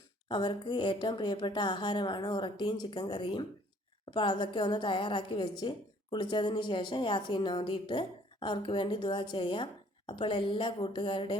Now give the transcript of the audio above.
അവർക്ക് ഏറ്റവും പ്രിയപ്പെട്ട ആഹാരമാണ് ഉറട്ടിയും ചിക്കൻ കറിയും. അപ്പോൾ അതൊക്കെ ഒന്ന് തയ്യാറാക്കി വെച്ച് കുളിച്ചതിന് ശേഷം യാസീൻ ഓതിയിട്ട് അവർക്ക് വേണ്ടി ദുആ ചെയ്യാം. അപ്പോൾ എല്ലാ കൂട്ടുകാരുടെയും.